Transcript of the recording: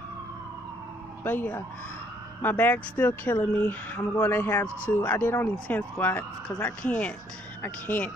But yeah, my back's still killing me. I'm going to have to, I did only 10 squats because I can't.